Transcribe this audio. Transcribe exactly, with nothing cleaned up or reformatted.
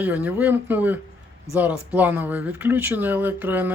Районі вимкнули. Зараз планове відключення електроенергії.